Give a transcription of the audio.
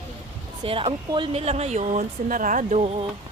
Sira ang pool nila ngayon, sinarado.